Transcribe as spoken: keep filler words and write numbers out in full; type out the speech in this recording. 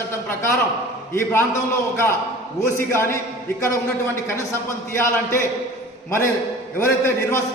చట్టం ప్రకారం ఈ ప్రాంతంలో ఒక ఓసి కానీ ఇక్కడ ఉన్నటువంటి ఖనిజ సంపద తీయాలంటే మరి ఎవరైతే నిర్వాసిత.